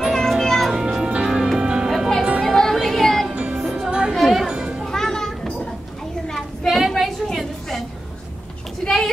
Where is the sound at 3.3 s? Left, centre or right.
Right.